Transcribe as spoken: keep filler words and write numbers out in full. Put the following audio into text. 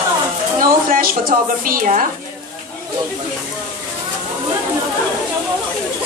No flash photography, yeah?